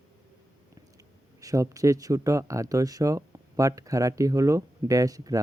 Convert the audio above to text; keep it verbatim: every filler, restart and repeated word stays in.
সবচেয়ে ছোট আদর্শ বাটখারাটি হলো ড্যাশ গ্রাম।